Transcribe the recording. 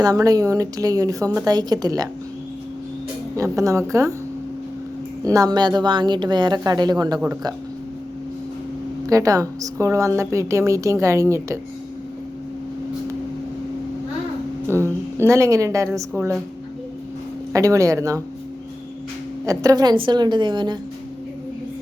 നമ്മുടെ യൂണിറ്റിൽ യൂണിഫോം തയ്ക്കത്തില്ല. അപ്പം നമുക്ക് നമ്മ അത് വാങ്ങിയിട്ട് വേറെ കടയിൽ കൊണ്ട് കൊടുക്കാം കേട്ടോ. സ്കൂൾ വന്ന PTA meeting കഴിഞ്ഞിട്ട്. ഇന്നലെ എങ്ങനെ ഉണ്ടായിരുന്നു സ്കൂള്? അടിപൊളിയായിരുന്നോ? എത്ര ഫ്രണ്ട്സുകളുണ്ട് ദേവന്?